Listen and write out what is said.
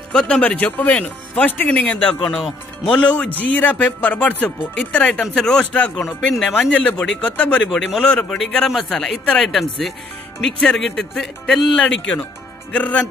ಕೊತ್ತಂಬರಿ ಚೊಪ್ಪು ಬೇನು. ಫಸ್ಟ್ಗೆ ನಿಂಗೆ ಎಂತ ಹಾಕೋಣ, ಮೊಲವು, ಜೀರಾ, ಪೆಪ್ಪರ್, ಬಡ್ಸೊಪ್ಪು ಇತ್ತರ ಐಟಮ್ಸ್ ರೋಸ್ಟ್ ಹಾಕೋಣ. ಪಿನ್ನೆ ಮಂಜಲ್ ಪೊಡಿ, ಕೊತ್ತಂಬರಿ ಪೊಡಿ, ಮೊಲೋರು ಪೊಡಿ, ಗರಂ ಮಸಾಲ ಇತ್ತರ ಐಟಮ್ಸ್ ಮಿಕ್ಸರ್ ಗಿಟ್ಟಿತ್ತು ತೆಲ್ಲಡಿಕೋನು. ಗರ್ರಂತ.